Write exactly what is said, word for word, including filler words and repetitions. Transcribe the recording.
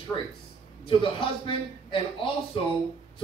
Disgrace to the husband and also.